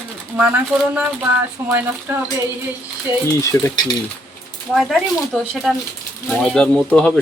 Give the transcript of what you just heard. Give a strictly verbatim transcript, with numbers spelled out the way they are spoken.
মানা করো না বা সময় নষ্ট হবে এই এই সেই। কি সেটা কি? ময়দারই মতো সেটা, মানে ময়দার মতো হবে।